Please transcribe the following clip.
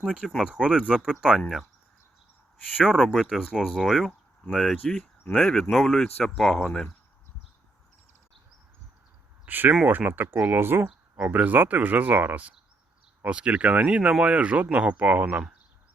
Надходить запитання, що робити з лозою, на якій не відновлюються пагони? Чи можна таку лозу обрізати вже зараз, оскільки на ній немає жодного пагона?